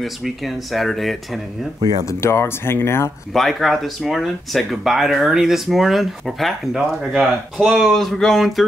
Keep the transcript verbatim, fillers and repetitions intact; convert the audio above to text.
This weekend, Saturday at ten A M We got the dogs hanging out. Bike route this morning. Said goodbye to Ernie this morning. We're packing, dog. I got clothes we're going through.